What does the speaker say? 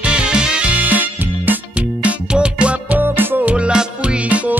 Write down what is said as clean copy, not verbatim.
Poco a poco la fui.